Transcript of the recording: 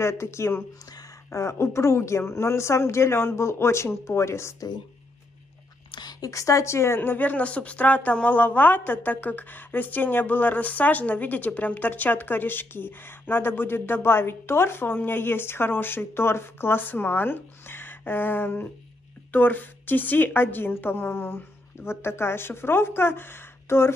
Таким упругим, но на самом деле он был очень пористый. И, кстати, наверное, субстрата маловато, так как растение было рассажено, видите, прям торчат корешки. Надо будет добавить торфа. У меня есть хороший торф Классман. Торф TC1, по-моему. Вот такая шифровка. Торф.